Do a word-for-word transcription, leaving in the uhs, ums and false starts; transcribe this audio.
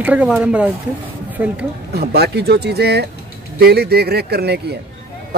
Filter के बारे में बता देते, फिल्टर। हाँ, बाकी जो चीज़ें डेली देख रेख करने की हैं।